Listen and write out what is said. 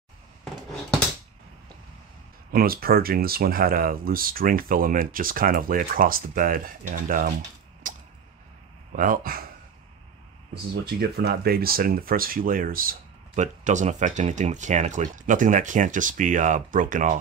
When I was purging, this one had a loose string filament just kind of lay across the bed, and well, this is what you get for not babysitting the first few layers, but doesn't affect anything mechanically. Nothing that can't just be broken off.